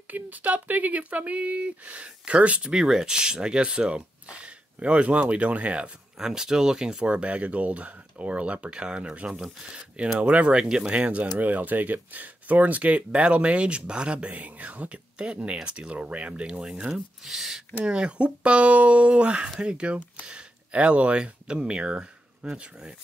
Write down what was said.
Stop taking it from me. Cursed to be rich. I guess so. We always want what we don't have. I'm still looking for a bag of gold or a leprechaun or something. You know, whatever I can get my hands on, really, I'll take it. Thornscape Battle Mage. Bada bing. Look at that nasty little ram-dingling, huh? All right, Hoopo. There you go. Alloy, the mirror. That's right.